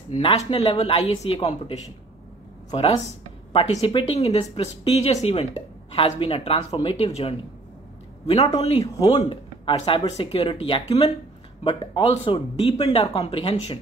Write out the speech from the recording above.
National Level IACA competition. For us, participating in this prestigious event has been a transformative journey. We not only honed our cybersecurity acumen, but also deepened our comprehension.